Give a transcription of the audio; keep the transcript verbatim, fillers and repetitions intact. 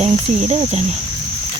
จังสีเด้อจ้ะนี่